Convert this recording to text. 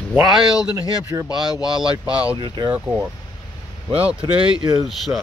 Wild in New Hampshire by wildlife biologist Eric Orff. Well, today is